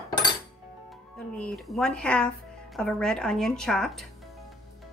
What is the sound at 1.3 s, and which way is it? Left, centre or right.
Speech, centre.